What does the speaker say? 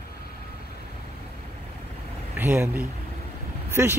Handy. Fish.